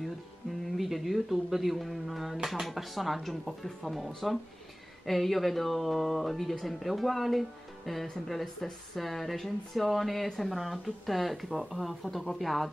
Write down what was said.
Un video di YouTube di un, diciamo, personaggio un po' più famoso. Io vedo video sempre uguali, sempre le stesse recensioni, sembrano tutte tipo fotocopiate.